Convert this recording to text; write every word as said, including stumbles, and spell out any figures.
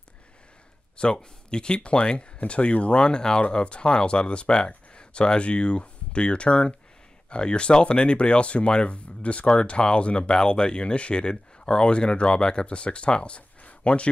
So you keep playing until you run out of tiles out of this bag. So as you do your turn, uh, yourself and anybody else who might have discarded tiles in a battle that you initiated are always gonna draw back up to six tiles. Once you